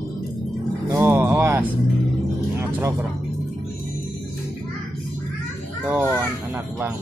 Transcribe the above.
Tuh, awas. Ngocrok. Tuh, anak Bang.